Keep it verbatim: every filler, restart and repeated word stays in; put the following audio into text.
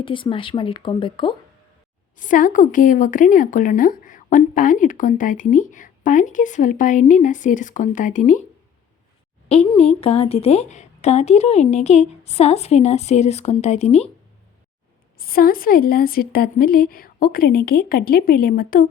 ರೀತಿ ಸ್ಮ್ಯಾಶ್ ಮಾಡಿ ಇಟ್ಕೊಬೇಕು. ಸಾಗುಗೆ ಒಗ್ಗರಣೆ ಹಾಕೊಳ್ಳೋಣ. ಒಂದು ಪ್ಯಾನ್ ಇಟ್ಕೊತಾ ಇದ್ದೀನಿ. ಪ್ಯಾನಿಗೆ ಸ್ವಲ್ಪ ಎಣ್ಣೆನ ಸೇರಿಸ್ಕೊತಾ ಇದ್ದೀನಿ. ಎಣ್ಣೆ ಕಾದಿದೆ. ಕಾದಿರೋ ಎಣ್ಣೆಗೆ ಸಾಸಿವೆನ ಸೇರಿಸ್ಕೊತಾ ಇದ್ದೀನಿ. ಸಾಸಿವೆ ಎಲ್ಲ ಸಿಟ್ಟಾದ್ಮೇಲೆ ಒಗ್ಗರಣೆಗೆ ಕಡಲೆಬೇಳೆ ಮತ್ತು.